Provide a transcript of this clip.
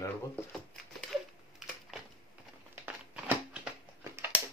نربط.